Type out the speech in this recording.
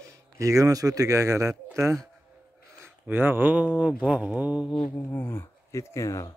20 sotik agaratda bu yog'i bog' ketgan yog'i.